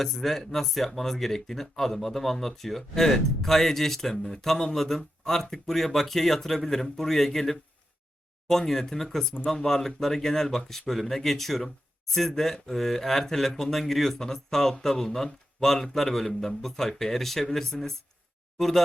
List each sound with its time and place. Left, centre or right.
0.0 s speech: centre